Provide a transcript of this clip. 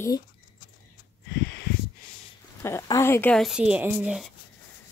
I gotta see it in.